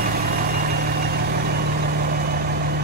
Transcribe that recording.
(no speech)